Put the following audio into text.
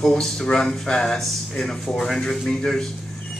Supposed to run fast in a 400 meters.